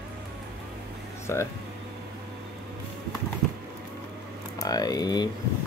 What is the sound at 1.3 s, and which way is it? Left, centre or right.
Speech, centre.